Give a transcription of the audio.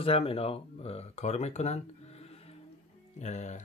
هم اینا کار می‌کنن.